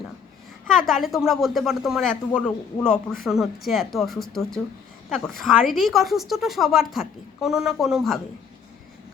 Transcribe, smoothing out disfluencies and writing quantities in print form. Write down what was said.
না। হ্যাঁ, তাহলে তোমরা বলতে পারো তোমার এত বড়গুলো অপারেশন হচ্ছে, এত অসুস্থ হচ্ছে। দেখো, শারীরিক অসুস্থতা সবার থাকে কোনো না কোনোভাবে।